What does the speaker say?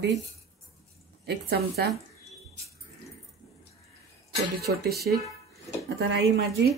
1 चमचा, छोटी छोटीशी. आता राई माझी.